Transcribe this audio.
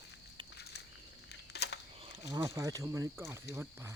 พาชมบรรยากาศที่วัดป่า